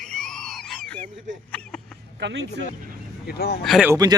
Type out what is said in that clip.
అరే ఓపెన్.